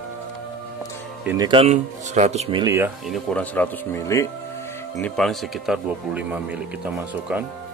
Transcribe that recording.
Ini kan 100 mili ya, ini kurang 100 mili. Ini paling sekitar 25 mili kita masukkan.